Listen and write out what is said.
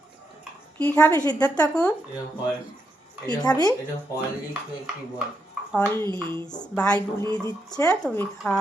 কি খাবি সিদ্ধার্থ এখন? কি খাবি? এটা হরলিক্স নাকি বল? হরলিক্স ভাই গুলিয়ে দিচ্ছে, তুমি খাও।